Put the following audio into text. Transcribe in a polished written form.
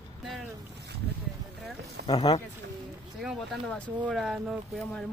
Ajá. Que si seguimos botando basura, no cuidamos el